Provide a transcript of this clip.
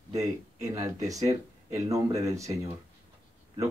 de enaltecer el nombre del Señor. Lo